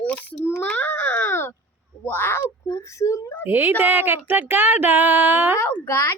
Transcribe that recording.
ওসমা, wow, খুব সুন্দর। এই দেখ একটা গার্ডার। ওয়াও।